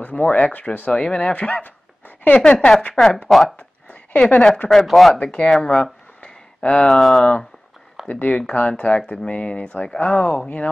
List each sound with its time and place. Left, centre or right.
0.0 s speech: left
1.3 s a sound: left
2.9 s speech: centre
3.3 s speech: centre
3.5 s a sound: left
4.2 s speech: left
4.6 s speech: centre
5.2 s speech: left
5.5 s speech: centre
6.2 s a sound: left
6.9 s speech: centre
8.1 s speech: left